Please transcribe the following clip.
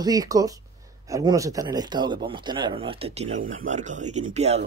Discos, algunos están en el estado que podemos tener, ¿no? Este tiene algunas marcas, hay que limpiarlo.